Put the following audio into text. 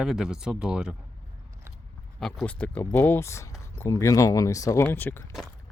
900 доларів. Акустика Bose, комбінований салончик.